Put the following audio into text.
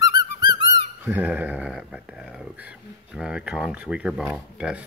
My dogs. Kong, squeaker ball, best.